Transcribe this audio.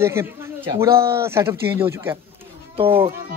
देखें पूरा setup change हो चुका है। तो।